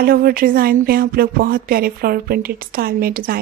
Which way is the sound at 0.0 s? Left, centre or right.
Right.